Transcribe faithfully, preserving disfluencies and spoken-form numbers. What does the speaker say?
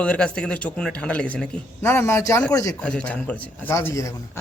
ওদের কাছ থেকে কিন্তু চোখ মনে ঠান্ডা লেগেছে নাকি? না না, মা চান করেছে এক্ষুনি। আচ্ছা, চান করেছে। আচ্ছা, গা ভিজে দেখো না।